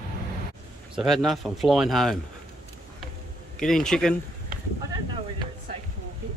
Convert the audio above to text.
So I've had enough, I'm flying home. Get in, chicken. I don't know whether it's safe to walk in.